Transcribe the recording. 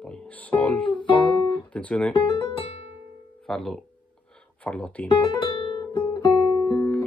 Poi Sol, Fa, attenzione, farlo a tempo.